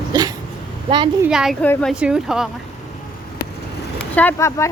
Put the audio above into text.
ร้านที่ยายเคยมาซื้อทองอะใช่ปะป้า